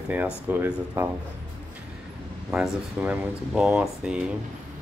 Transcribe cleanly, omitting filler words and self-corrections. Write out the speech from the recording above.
Tem as coisas e tal. Mas o filme é muito bom, assim.